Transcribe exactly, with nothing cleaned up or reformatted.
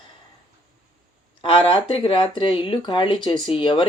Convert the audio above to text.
ఆ రాత్రికి రాత్రే ఇల్లు ఖాళీ చేసి ఎవరి.